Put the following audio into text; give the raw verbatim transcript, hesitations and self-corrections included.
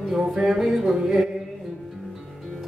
Your families were, yeah.